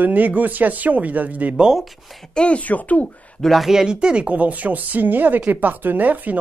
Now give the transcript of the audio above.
De négociation vis-à-vis des banques et surtout de la réalité des conventions signées avec les partenaires financiers.